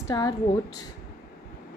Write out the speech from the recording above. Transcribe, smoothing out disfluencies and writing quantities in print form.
Starwort.